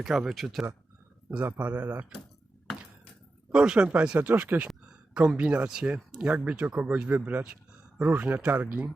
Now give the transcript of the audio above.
Ciekawe, czy to za parę lat. Proszę Państwa, troszkę kombinacje, jakby to kogoś wybrać, różne targi.